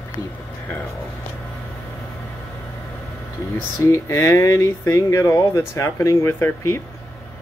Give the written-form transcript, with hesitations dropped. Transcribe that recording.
PeepPal. Do you see anything at all that's happening with our peep?